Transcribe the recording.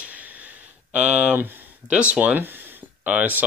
This one I saw.